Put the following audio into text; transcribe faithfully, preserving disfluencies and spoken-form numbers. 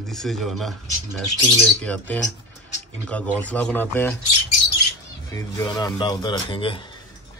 जल्दी से जो है ना नेस्टिंग लेके आते हैं, इनका घोंसला बनाते हैं, फिर जो है ना अंडा उधर रखेंगे।